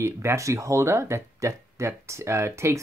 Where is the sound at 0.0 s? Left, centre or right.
Right.